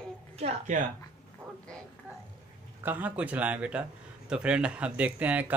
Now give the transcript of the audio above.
क्या क्या कहाँ कुछ लाए बेटा। तो फ्रेंड अब देखते हैं।